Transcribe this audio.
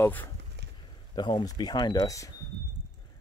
Of the homes behind us.